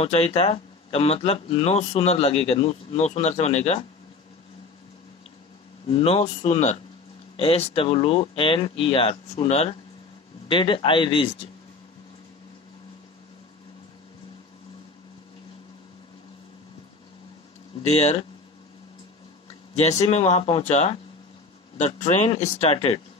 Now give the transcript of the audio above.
पहुंचा ही था का मतलब नो सुनर लगेगा, नो सुनर से बनेगा no sooner, SWNER, sooner did I reached there, जैसे मैं वहां पहुंचा, the train started.